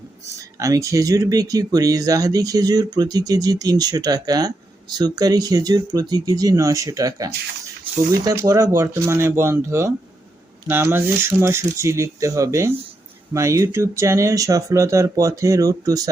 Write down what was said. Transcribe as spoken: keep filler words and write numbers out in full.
আমি খেজুর বিক্রি করি। জাহাদি খেজুর প্রতি কেজি তিনশো টাকা, সুক্কারি খেজুর প্রতি কেজি নয়শো টাকা। কবিতা পড়া বর্তমানে বন্ধ। নামাজের সময়সূচি লিখতে হবে। My YouTube channel সফলতার পথে, রোড টু।